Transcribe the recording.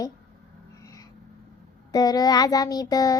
तर आज आम्ही इथं.